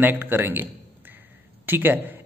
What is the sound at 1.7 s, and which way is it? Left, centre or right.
Speech, right.